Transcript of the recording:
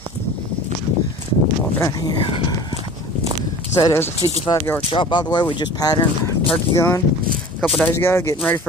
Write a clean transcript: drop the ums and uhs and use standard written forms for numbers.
All down here. So that is a 55-yard shot, by the way. We just patterned turkey gun a couple days ago, getting ready for